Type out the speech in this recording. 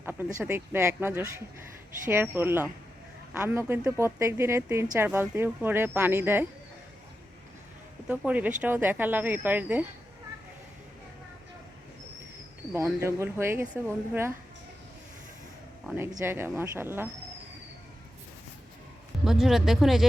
আপনাদের সাথে একটু এক নজর শেয়ার করলাম। আম্মু কিন্তু প্রত্যেক দিনে 3-4 বালতি করে পানি দেয়। তো পরিবেশটাও দেখালাম এই পাশ দিয়ে। বন জঙ্গল হয়ে গেছে বন্ধুরা, অনেক জায়গায় মাশাআল্লাহ। বন্ধুরা দেখুন, এই যে।